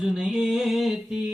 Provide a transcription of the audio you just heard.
येती।